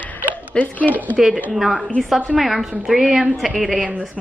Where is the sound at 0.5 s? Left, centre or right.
Left.